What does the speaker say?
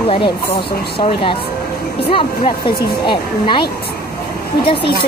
Like that before, so sorry guys. It's not breakfast, it's at night. We just eat.